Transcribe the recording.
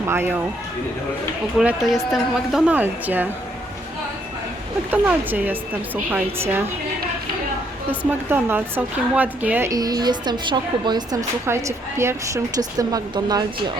Mają. W ogóle to jestem w McDonaldzie. W McDonaldzie jestem, słuchajcie. To jest McDonald's, całkiem ładnie i jestem w szoku, bo jestem, słuchajcie, w pierwszym czystym McDonaldzie.